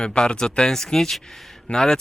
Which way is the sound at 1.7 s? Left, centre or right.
Left.